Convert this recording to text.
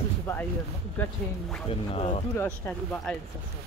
Das ist überall hier in Göttingen, Genau. Duderstadt, überall ist das so.